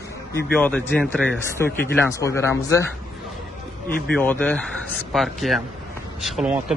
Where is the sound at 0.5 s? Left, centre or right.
Centre.